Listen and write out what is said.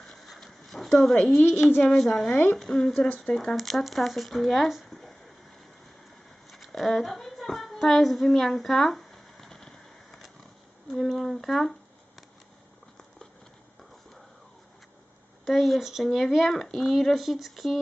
Dobra, i idziemy dalej. Teraz tutaj karta, ta co tu jest. To jest wymianka. Wymianka. Tej jeszcze nie wiem. I Rosicki.